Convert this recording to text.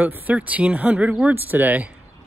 About 1,300 words today.